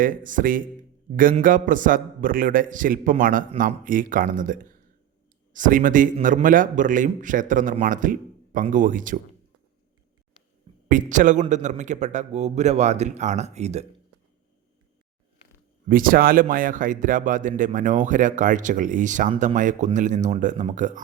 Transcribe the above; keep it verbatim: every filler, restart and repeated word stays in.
ശ്രീ ഗംഗാപ്രസാദ് ബിർളയുടെ ശില്പമാണ് നാം ഈ കാണുന്നത്. ശ്രീമതി നിർമ്മല ബിർളയും ക്ഷേത്ര നിർമ്മാണത്തിൽ പങ്കുവഹിച്ചു. പിച്ചള കൊണ്ട് നിർമ്മിക്കപ്പെട്ട ഗോപുരവാതിൽ ആണ് ഇത്. വിശാലമായ ഹൈദരാബാദിന്റെ മനോഹര കാഴ്ചകൾ ഈ ശാന്തമായ കുന്നിൽ നിന്നുകൊണ്ട് നമുക്ക്.